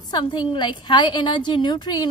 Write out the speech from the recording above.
Something like high energy neutrino.